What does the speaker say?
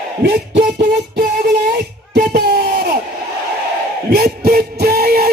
విద్యుత్ ఉద్యోగుల ఐక్యత, విద్యుత్.